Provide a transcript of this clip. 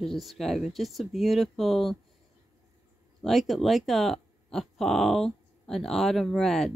To describe it. Just a beautiful, like a fall, an autumn red.